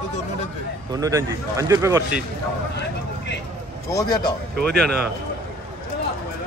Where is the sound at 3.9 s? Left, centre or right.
Centre.